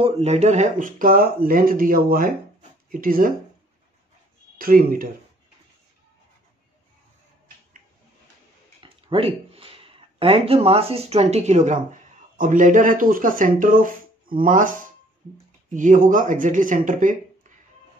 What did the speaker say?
Ladder है उसका length दिया हुआ है, it is a 3 metre, ready, and the mass is 20 kilogram. अब लेडर है तो उसका centre of mass ये होगा एग्जैक्टली सेंटर पे।